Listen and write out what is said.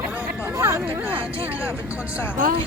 บอกว่าเป็นนายอาทิตย์ล่ะเป็นคนสั่ง